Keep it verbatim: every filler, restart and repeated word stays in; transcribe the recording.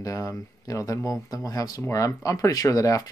um, you know, then we'll then we'll have some more. I'm I'm pretty sure that after.